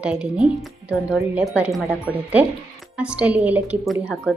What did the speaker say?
ಇದ್ದೀನಿ. ಇದೊಂದು ಒಳ್ಳೆ ಪರಿಮಳ ಕೊಡುತ್ತೆ. ಅಷ್ಟರಲ್ಲಿ ಏಲಕ್ಕಿ ಪುಡಿ ಹಾಕೋದು.